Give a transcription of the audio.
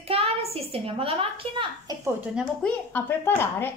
Sistemiamo la macchina e poi torniamo qui a preparare.